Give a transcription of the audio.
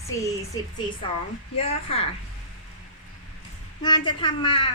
40 42 เยอะค่ะ งานจะทำมา